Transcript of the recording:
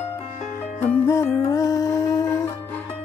A murderer.